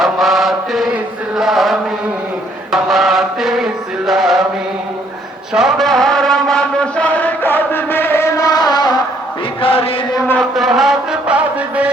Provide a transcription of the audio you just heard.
জামাতে ইসলামী, জামাতে ইসলামী। সব হারা মানুষ আর কাঁদবে না, ভিখারির মতো হাত পাতবে।